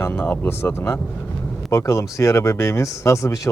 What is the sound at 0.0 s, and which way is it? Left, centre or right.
Speech, left.